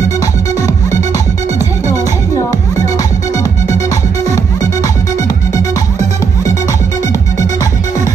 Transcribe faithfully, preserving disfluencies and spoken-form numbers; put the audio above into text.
Techno, techno.